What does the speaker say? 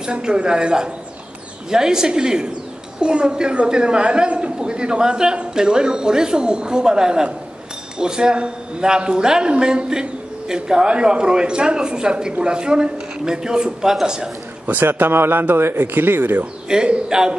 Centro de gravedad. Y ahí se equilibra. Uno lo tiene más adelante, un poquitito más atrás, pero él por eso buscó para adelante. O sea, naturalmente el caballo, aprovechando sus articulaciones, metió sus patas hacia adelante. O sea, estamos hablando de equilibrio.